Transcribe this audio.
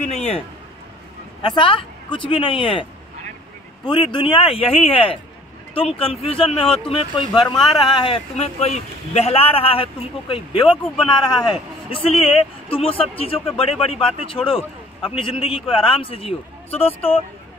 नहीं है, ऐसा कुछ भी नहीं है। पूरी दुनिया यही है। तुम कंफ्यूजन में हो, तुम्हें कोई भरमा रहा है, तुम्हें कोई बहला रहा है, तुमको कोई बेवकूफ़ बना रहा है। इसलिए तुम वो सब चीज़ों के बड़े बड़ी बातें छोड़ो, अपनी ज़िंदगी को आराम से जियो। तो दोस्तों,